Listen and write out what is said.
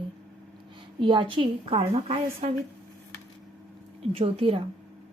याची कारणं काय असावीत? ज्योतिराव.